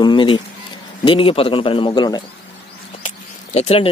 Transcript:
9, దీనికి 11, 12 మొగ్గలు ఉన్నాయి. ఎక్సలెంట్.